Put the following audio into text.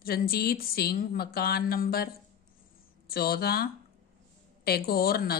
रंजीत सिंह, मकान नंबर 14, टैगोर।